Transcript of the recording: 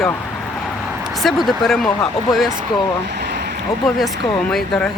Все буде перемога, обов'язково. Обов'язково, мої дорогі.